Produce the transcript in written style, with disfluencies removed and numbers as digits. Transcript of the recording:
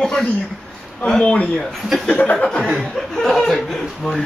摸你啊！摸你啊！